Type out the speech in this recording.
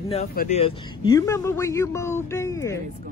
Enough of this. You remember when you moved in?